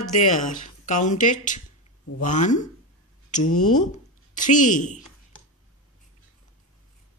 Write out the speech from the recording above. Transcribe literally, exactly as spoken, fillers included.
There. Count it. One, two, three.